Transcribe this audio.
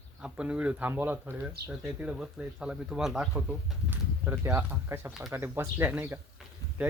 आपण व्हिडिओ थांबवला थोडा वेळ, तर ते तिकडे बसले. चला, मी तुम्हाला दाखवतो. तर त्या कशा प्रकारे बसल्या नाही का त्या.